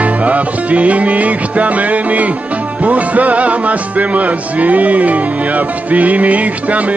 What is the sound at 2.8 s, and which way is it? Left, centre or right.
Music, right.